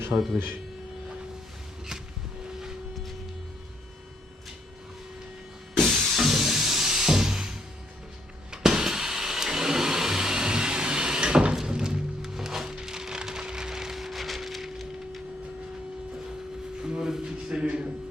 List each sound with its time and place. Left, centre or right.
0.1 s speech: centre
5.8 s music: centre
8.4 s vehicle: centre
11.5 s music: centre
12.3 s splinter: centre
16.8 s a sound: centre